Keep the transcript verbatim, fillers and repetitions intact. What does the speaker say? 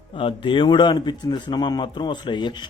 ఆ, దేవుడా అనిపించింది సినిమా మాత్రం అసలు. ఎక్స్.